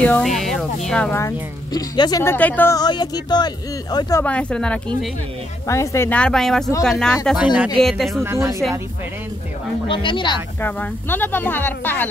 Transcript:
Bien, Cabal. Bien. Yo siento que hoy todos van a estrenar aquí. Sí. Van a estrenar, van a llevar sus canastas, sus juguetes, sus dulces. Diferente, porque mira, Cabal. No nos vamos a dar paja.